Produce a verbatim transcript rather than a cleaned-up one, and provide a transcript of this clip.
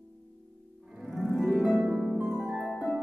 (no speech)